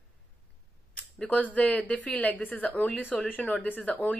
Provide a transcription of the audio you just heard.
Because they feel like this is the only solution or this is the only